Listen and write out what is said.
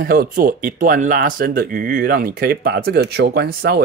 还有做一段拉伸的余裕，让你可以把这个球冠稍微。